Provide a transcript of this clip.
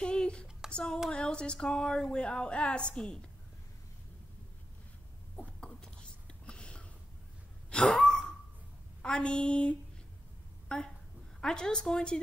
Take someone else's car without asking. I mean, I just going to.